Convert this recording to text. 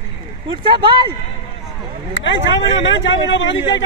উঠছে ভাই, ম্যান ছাড়বে না, ম্যান ছাড়বে না। বাঁদিকে।